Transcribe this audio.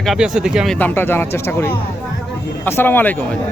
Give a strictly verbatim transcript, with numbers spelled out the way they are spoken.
গাবি আছে, দেখি আমি দামটা জানার চেষ্টা করি। আসসালামু আলাইকুম।